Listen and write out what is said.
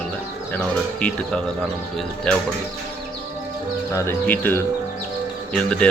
இல்லை. ஏன்னா ஒரு ஹீட்டுக்காக தான் நமக்கு இது தேவைப்படுது. அது ஹீட்டு இருந்துகிட்டே.